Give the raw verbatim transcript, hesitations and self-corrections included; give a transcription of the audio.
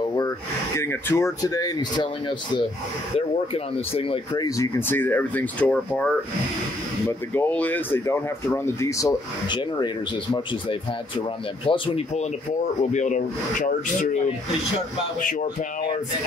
We're getting a tour today, and he's telling us the they're working on this thing like crazy. You can see that everything's tore apart. But the goal is they don't have to run the diesel generators as much as they've had to run them. Plus, when you pull into port, we'll be able to charge through shore power. Shore power.